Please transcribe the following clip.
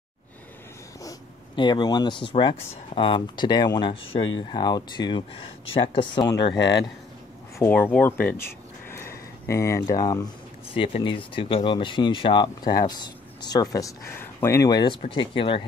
Hey everyone, this is Rex. Today I want to show you how to check a cylinder head for warpage and see if it needs to go to a machine shop to have surfaced. Well, anyway, this particular